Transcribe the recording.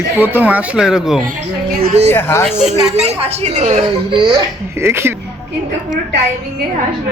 প্রথম আসলো এরকম। হাসিয়ে দিল। এ কি? কিন্তু পুরো টাইমিং এ হাসলো।